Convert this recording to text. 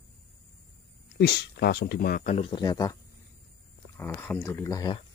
Wih, langsung dimakan lur ternyata. Alhamdulillah ya.